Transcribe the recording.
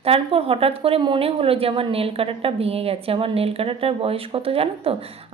তারপর হঠাৎ করে মনে হলো যে আমার নেল কাটারটা ভেঙে গেছে। আমার নেল কাটারটার বয়স কত জানো তো?